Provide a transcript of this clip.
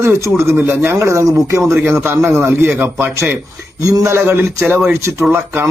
വെച്ചു കൊടുക്കുന്നില്ല. ഞങ്ങൾ ഇതങ്ങ് മുഖ്യമന്ത്രിക്ക് അങ്ങ് തന്നെ അങ്ങ് നൽകിയേക്കാം. പക്ഷേ ഇന്നലകളിൽ ചെലവഴിച്ചിട്ടുള്ള